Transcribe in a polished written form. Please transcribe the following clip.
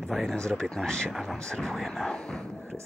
2-1-0-15, Adam serwuje na.